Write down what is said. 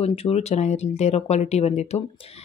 ಒಂಚೂರು ಚೆನ್ನಾಗಿಲ್ಲದೆ ಇರೋ ಕ್ವಾಲಿಟಿ ಬಂದಿತ್ತು.